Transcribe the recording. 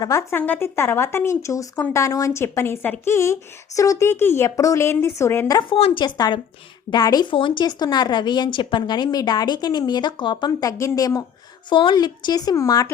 తర్వాత సంగతి తర్వాత నేను చూసుకుంటాను అని చెప్పనేసరికి శృతికి ఎప్పుడూ లేనిది సురేంద్ర ఫోన్ చేస్తాడు. డాడీ ఫోన్ చేస్తున్నారు రవి అని చెప్పాను, కానీ మీ డాడీకి నీ మీద కోపం తగ్గిందేమో, ఫోన్ లిఫ్ట్ చేసి.